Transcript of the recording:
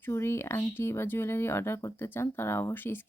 চুড়ি, আংটি বা জুয়েলারি অর্ডার করতে চান তারা অবশ্যই।